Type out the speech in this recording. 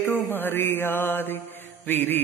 ഏതുമറിയാതെ.